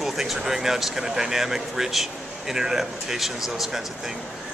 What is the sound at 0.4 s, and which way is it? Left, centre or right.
Speech, centre.